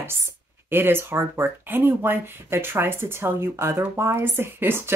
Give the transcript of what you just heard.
Yes, it is hard work. Anyone that tries to tell you otherwise is